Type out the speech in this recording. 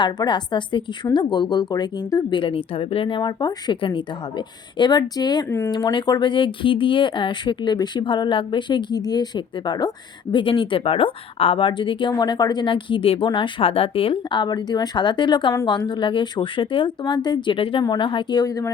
তারপরে আস্তে আস্তে কী সুন্দর গোল গোল করে কিন্তু বেলে নিতে হবে। বেলে নেওয়ার পর সেঁকে নিতে হবে। এবার যে মনে করবে যে ঘি দিয়ে সেঁকলে বেশি ভালো লাগবে, সে ঘি দিয়ে সেঁকতে পারো, ভেজে নিতে পারো। আবার যদি কেউ মনে করে যে না ঘি দেবো না, সাদা তেল, আবার যদি সাদা তেলও কেমন গন্ধ লাগে, সর্ষে তেল, তোমাদের যেটা যেটা মনে হয়। কেউ যদি মনে